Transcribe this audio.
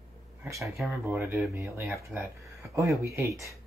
Actually, I can't remember what I did immediately after that. Oh yeah, we ate.